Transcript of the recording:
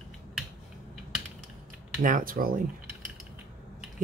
Now it's rolling.